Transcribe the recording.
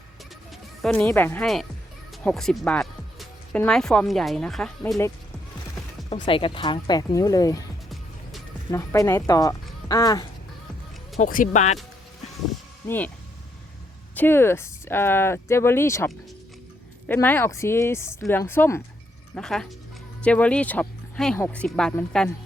ต้นนี้แบ่งให้ 60 บาท เป็นไม้ฟอร์มใหญ่นะคะ ไม่เล็ก ต้องใส่กระถาง 8 นิ้วเลยเนาะไปไหนต่อ 60 บาท นี่ ชื่อJewelry Shop เป็นไม้ออกสีเหลืองส้มนะคะ Jewelry Shop ให้ 60 บาทเหมือนกัน